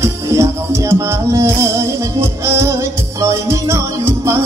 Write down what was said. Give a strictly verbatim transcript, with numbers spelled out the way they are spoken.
ไม่อยากเอาเมียมาเลยไม่พูดเอ้ยปล่อยให้นอนอยู่บ้าน